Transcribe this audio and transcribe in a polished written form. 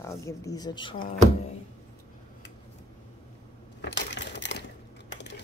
I'll give these a try.